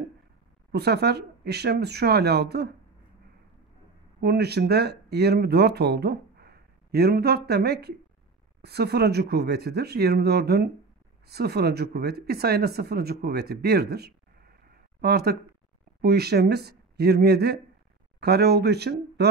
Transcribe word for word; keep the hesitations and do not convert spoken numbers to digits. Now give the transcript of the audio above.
Bu sefer işlemimiz şu hale aldı. Bunun içinde yirmi dört oldu. yirmi dört demek sıfırıncı kuvvetidir. yirmi dördün sıfırıncı kuvveti. Bir sayının sıfırıncı kuvveti birdir. Artık bu işlemimiz yirmi yedi kare olduğu için dört.